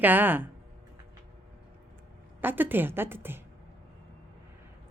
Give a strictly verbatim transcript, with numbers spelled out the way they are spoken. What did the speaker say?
가 따뜻해요. 따뜻해.